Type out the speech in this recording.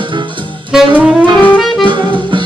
(no speech)